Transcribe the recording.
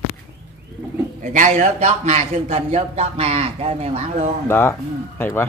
Rồi chơi lớp chót nè, xương tình lớp chót nè, chơi mèo mãn luôn. Đó, hay quá.